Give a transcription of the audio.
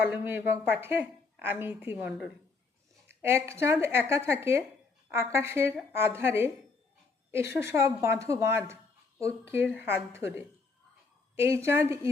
কলমে এবং পাঠে আমি ইতি মণ্ডল। এক চাঁদ একা থাকে আকাশের আধারে, এসো সব বাঁধো বাঁধ ঐক্যের হাত ধরে। এই চাঁদ।